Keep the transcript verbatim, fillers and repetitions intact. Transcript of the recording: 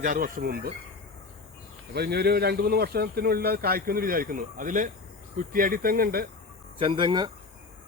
അഞ്ചാറ് വർഷം മുമ്പ്. അപ്പോൾ ഇനിയൊരു രണ്ട് മൂന്ന് വർഷത്തിനുള്ളിൽ അത് കായ്ക്കുമെന്ന് വിചാരിക്കുന്നു. അതിൽ കുറ്റിയാടി തെങ്ങുണ്ട്, ചെന്തെങ്ങ്.